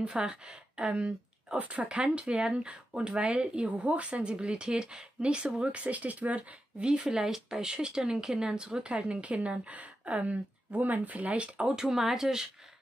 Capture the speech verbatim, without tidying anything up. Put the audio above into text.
Einfach ähm, oft verkannt werden und weil ihre Hochsensibilität nicht so berücksichtigt wird, wie vielleicht bei schüchternen Kindern, zurückhaltenden Kindern, ähm, wo man vielleicht automatisch